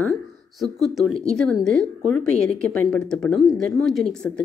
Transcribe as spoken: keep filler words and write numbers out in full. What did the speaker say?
சுக்குத்தூள் இது வந்து கொழுப்பை எரிக்க பயன்படுத்தப்படும் தெர்மோஜெனிக் சத்து.